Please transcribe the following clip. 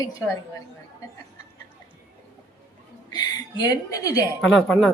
இங்க பாருங்க, பாருங்க, பாருங்க. என்னது இது? பண்ண பண்ண.